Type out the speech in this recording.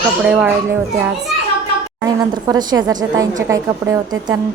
कपडे वाळले होते आज. आणि नंतर परत शेजारच्या ताईंचे काही कपडे होते.